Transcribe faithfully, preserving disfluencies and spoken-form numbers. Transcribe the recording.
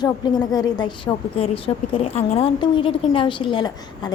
ഷോപ്പിലിങ്ങനെ കയറി, ഇതാ ഷോപ്പിൽ കയറി ഷോപ്പിൽ കയറി അങ്ങനെ പറഞ്ഞിട്ട് വീഡിയോ എടുക്കേണ്ട ആവശ്യമില്ലല്ലോ. അത്.